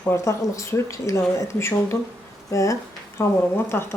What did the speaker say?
Bardak ılık süt ilave etmiş oldum ve hamurumu tahta.